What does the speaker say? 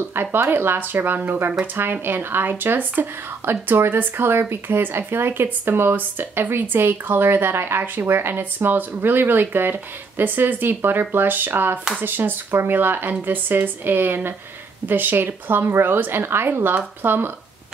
I bought it last year around November time, and I just adore this color because I feel like it's the most everyday color that I actually wear, and it smells really, really good. This is the Butterblush Physicians Formula, and this is in the shade Plum Rose, and I love plum